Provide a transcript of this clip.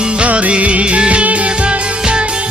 বন্দরে।